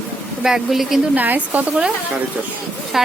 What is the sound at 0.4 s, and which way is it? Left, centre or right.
Speech, centre.